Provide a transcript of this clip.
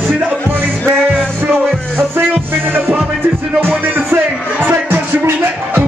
Shit up, money's mad fluid. A salesman and a politician are one and the same. It's like Russian roulette.